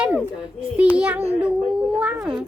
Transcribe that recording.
น เสี่ยงดวง